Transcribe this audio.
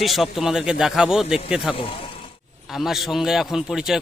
সব তোমাদেরকে দেখাবো, দেখতে থাকো। আমার সঙ্গে এখন পরিচয়।